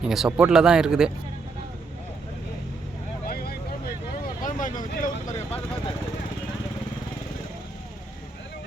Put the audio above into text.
இங்கே சப்போர்ட்டில் தான் இருக்குது.